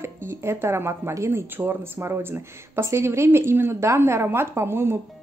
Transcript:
И это аромат малины и черной смородины. В последнее время именно данный аромат, по-моему,